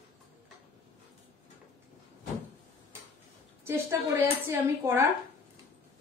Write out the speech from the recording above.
চেষ্টা করে যাচ্ছি আমি করার।